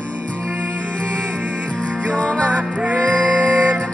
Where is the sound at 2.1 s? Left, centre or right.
Left.